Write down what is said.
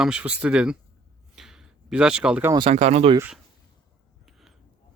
Fıstığı dedin. Biz aç kaldık ama sen karnı doyur.